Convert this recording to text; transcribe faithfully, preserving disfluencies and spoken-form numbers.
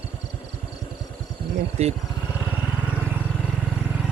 ไม่ติด